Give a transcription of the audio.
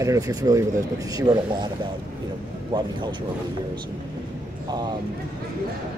I don't know if you're familiar with those books. She wrote a lot about, Romney culture over the years. And,